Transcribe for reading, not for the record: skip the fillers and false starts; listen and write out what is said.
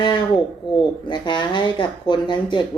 566 นะคะ ให้กับคนทั้ง 7